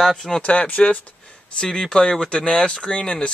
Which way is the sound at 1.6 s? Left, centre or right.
Centre.